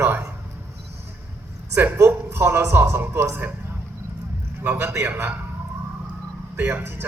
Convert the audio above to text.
น่อย เสร็จปุ๊บพอเราสอบสองตัวเสร็จ เราก็เตรียมละ เตรียมที่จะ